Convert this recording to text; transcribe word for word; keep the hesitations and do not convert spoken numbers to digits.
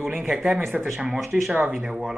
Linkek természetesen most is a videó alatt.